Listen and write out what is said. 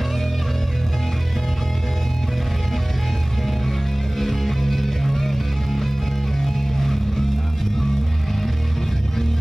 (no speech)